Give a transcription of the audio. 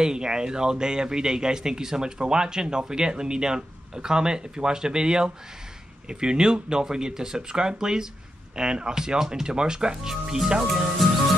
Guys, all day, every day, guys. Thank you so much for watching. Don't forget, leave me down a comment if you watched the video. If you're new, don't forget to subscribe, please. And I'll see y'all in tomorrow's scratch. Peace out, guys.